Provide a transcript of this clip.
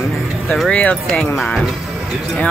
The real thing, man. You